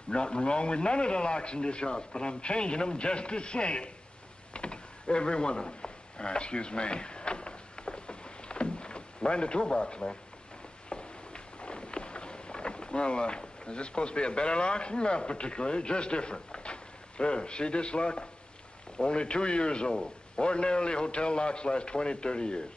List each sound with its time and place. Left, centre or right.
0.1 s a man's voice: left
4.6 s a sound: left
10.9 s boat: left
18.9 s a man's voice: left